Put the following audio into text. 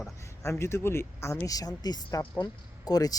আমি যদি বলি আমি শান্তি স্থাপন করেছি।